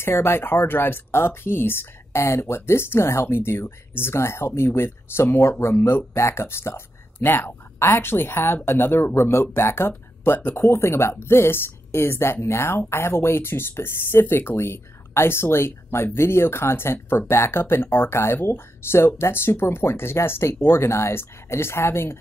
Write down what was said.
terabyte hard drives a piece. And what this is going to help me do is it's going to help me with some more remote backup stuff. Now, I actually have another remote backup, but the cool thing about this is that now I have a way to specifically isolate my video content for backup and archival. So that's super important because you got to stay organized, and just having